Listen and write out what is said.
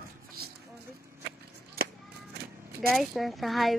Guys, nasa highway.